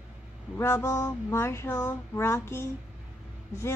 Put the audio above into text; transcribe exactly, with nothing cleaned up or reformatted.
Rubble, Marshall, Rocky, Zoom.